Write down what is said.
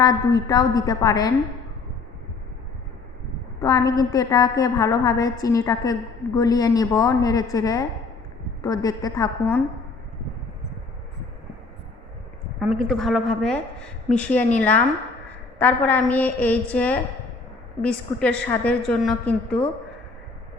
দুইটাও দিতে পারেন। তো আমি কিন্তু এটাকে ভালোভাবে চিনিটাকে গলিয়ে নিব নেড়ে চেড়ে। তো দেখতে থাকুন, আমি কিন্তু ভালোভাবে মিশিয়ে নিলাম। তারপরে আমি এই যে বিস্কুটের স্বাদের জন্য কিন্তু